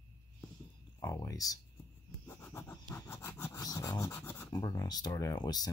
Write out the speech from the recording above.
Always. So we're going to start out with